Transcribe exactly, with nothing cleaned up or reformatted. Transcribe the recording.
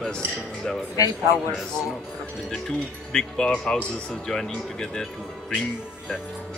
As our Very best partners, you know, the, the two big powerhouses are joining together to bring that.